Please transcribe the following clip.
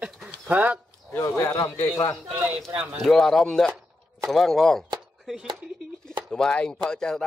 ផឹក យល់ពីអារម្មណ៍គេខ្លះ យល់អារម្មណ៍អ្នកស្វឹងផងទោះបីឯងផឹកចេះ។